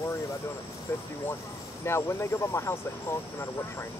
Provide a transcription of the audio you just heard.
Worry about doing it 51. Now, when they go by my house, they honk no matter what train.